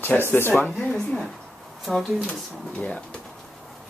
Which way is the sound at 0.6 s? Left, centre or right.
Centre.